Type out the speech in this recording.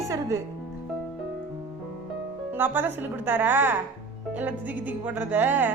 வீசுறது உங்க அப்பா தான் சொல்லி கொடுத்தாரா? எல்லாம் தூக்கி தூக்கி போடுறத?